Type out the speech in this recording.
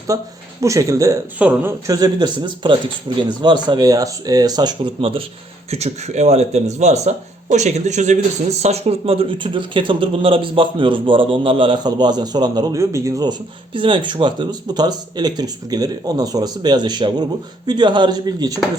Da bu şekilde sorunu çözebilirsiniz. Pratik süpürgeniz varsa veya saç kurutmadır, küçük ev aletleriniz varsa o şekilde çözebilirsiniz. Saç kurutmadır, ütüdür, kettle'dır, bunlara biz bakmıyoruz bu arada. Onlarla alakalı bazen soranlar oluyor. Bilginiz olsun. Bizim en küçük baktığımız bu tarz elektrik süpürgeleri. Ondan sonrası beyaz eşya grubu. Video harici bilgi için.